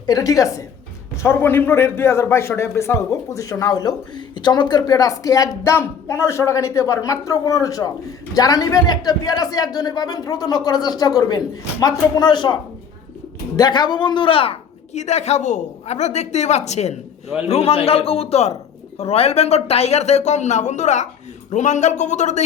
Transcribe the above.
এটা ঠিক আছে। সর্বনিম্ন রেট 2200 টাকা বেচা হইব, 2500 না হইলেও। এই চমৎকার পেয়ার আজকে একদম 1500 টাকা নিতে পারবেন, মাত্র 1500। যারা নেবেন একটা পেয়ার আছে একজনে পাবেন, দ্রুত নক করার চেষ্টা করবেন, মাত্র 1500। দেখাবো বন্ধুরা, কি দেখাবো আপনারা দেখতেই পাচ্ছেন, রোমাঙ্গাল কবুতর, রয়্যাল বেঙ্গল টাইগার থেকে কম না বন্ধুরা। রোমাঙ্গাল কবুতর।